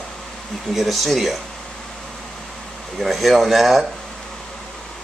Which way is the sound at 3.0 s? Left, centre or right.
Centre.